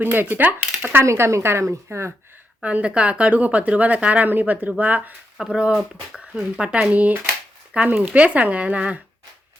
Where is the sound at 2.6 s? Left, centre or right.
Right.